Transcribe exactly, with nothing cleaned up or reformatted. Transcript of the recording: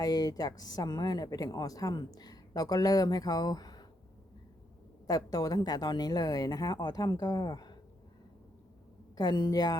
จาก summer เนี่ยไปถึง autumn เราก็เริ่มให้เขา เติบโตตั้งแต่ตอนนี้เลยนะคะ autumn ก็ กันยา